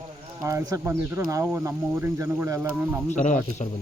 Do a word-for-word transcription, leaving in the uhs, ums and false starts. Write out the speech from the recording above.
ಅಳ್ಸಕ್ಕೆ ಬಂದಿದ್ರು. ನಾವು ನಮ್ಮ ಊರಿನ ಜನಗಳೆಲ್ಲನೂ ನಮ್ಮದು.